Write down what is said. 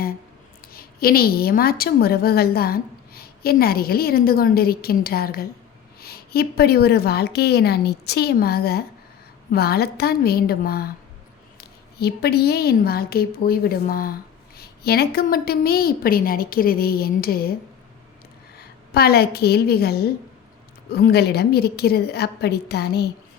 என்னை ஏமாற்றும் உறவுகள்தான் என் அருகில் இருந்து கொண்டிருக்கின்றார்கள். இப்படி ஒரு வாழ்க்கையை நான் நிச்சயமாக வாழத்தான் வேண்டுமா? இப்படியே என் வாழ்க்கை போய்விடுமா? எனக்கு மட்டுமே இப்படி நடக்கிறதே என்று பல கேள்விகள் உங்களிடம் இருக்கிறது, அப்படித்தானே?